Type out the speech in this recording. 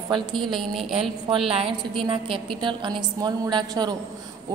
એપલથી લઈને L four lion સુધીના capital અને સ્મોલ મૂળાક્ષરો.